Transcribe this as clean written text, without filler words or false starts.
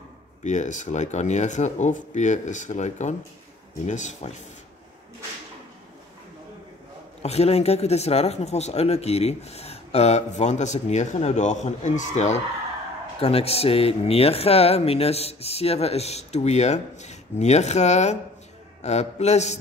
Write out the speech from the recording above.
P is gelyk aan 9 of P is gelyk aan minus 5. Ag julle, en kyk, dit is regtig nogals oulik hierdie, want as ek 9 nou daar gaan instel, kan ek sê 9 minus 7 is 2, 9 plus